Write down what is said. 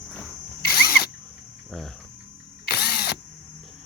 อ่า